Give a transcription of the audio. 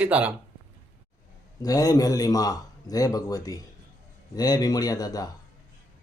સીતારામ. જય મેલડીમાં, જય ભગવતી, જય ભીમડિયા દાદા.